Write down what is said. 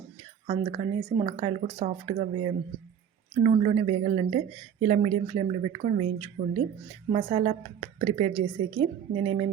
అందుకనేసి మునక్కాయలు కూడా సాఫ్ట్గా నూనెలోనే వేగాలంటే ఇలా మీడియం ఫ్లేమ్లో పెట్టుకొని వేయించుకోండి. మసాలా ప్రిపేర్ చేసేకి నేను ఏమేమి.